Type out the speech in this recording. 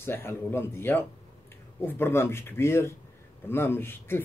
الساحة الهولندية، وفي برنامج كبير، برنامج.